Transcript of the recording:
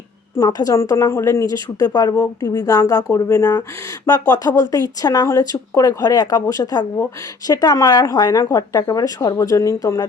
মাথা যন্ত্রণা হলে নিজে শুতে পারবো, টিভি গাঁ গাঁ করবে না, বা কথা বলতে ইচ্ছা না হলে চুপ করে ঘরে একা বসে থাকবো, সেটা আমার আর হয় না। ঘরটা একেবারে সর্বজনীন, তোমরা।